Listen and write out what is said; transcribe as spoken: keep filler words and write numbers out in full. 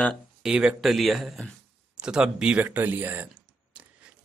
ए vector लिया है तथा बी वेक्टर लिया है।